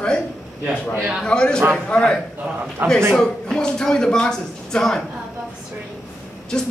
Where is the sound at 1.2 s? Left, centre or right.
Centre.